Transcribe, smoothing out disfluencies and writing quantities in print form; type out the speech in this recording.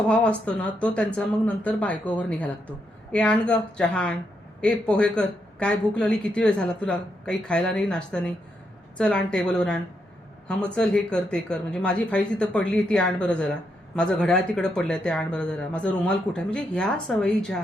स्वभाव असतो ना, तो त्यांचा मग नंतर बायकोवर निघायला लागतो. ए आण ग चहा आण, ए पोहे कर, काय भूक लागली, किती वेळ झाला तुला, काही खायला नाही, नाश्ता नाही, चल आण टेबलवर आण, हा मग चल हे कर ते कर, म्हणजे माझी फाईल तिथं पडली ती आण बरं जरा, माझं घड्याळ तिकडं पडलं ते आण बरं जरा, माझा रुमाल कुठं आहे. म्हणजे ह्या सवयी ज्या.